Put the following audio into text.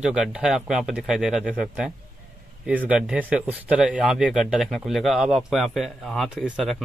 जो गड्ढा है आपको यहाँ पे दिखाई दे रहा है, देख सकते हैं। इस गड्ढे से उस तरह यहाँ भी एक गड्ढा देखने को मिलेगा। अब आपको यहाँ पे हाथ इस तरह रखना।